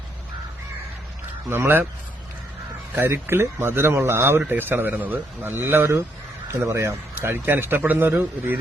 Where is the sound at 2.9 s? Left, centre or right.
Right.